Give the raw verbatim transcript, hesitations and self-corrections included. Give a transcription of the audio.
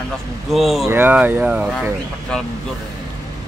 Terus mundur. Iya, iya, oke. Ora ngerti pedal mundur.